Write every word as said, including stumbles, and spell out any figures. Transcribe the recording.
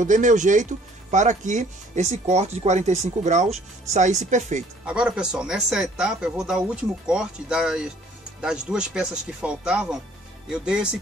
Eu dei meu jeito para que esse corte de quarenta e cinco graus saísse perfeito. Agora, pessoal, nessa etapa eu vou dar o último corte das, das duas peças que faltavam. Eu dei esse